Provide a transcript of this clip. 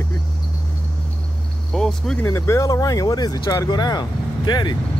Pole squeaking in the bell or ringing? What is it? Try to go down. Caddy.